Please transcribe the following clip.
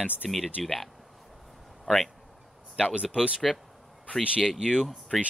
Sense to me to do that. All right, that was a postscript. Appreciate you. Appreciate.